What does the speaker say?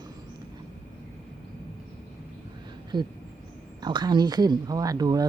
คือ เอาข้างนี้ขึ้น เพราะว่าดูแล้ว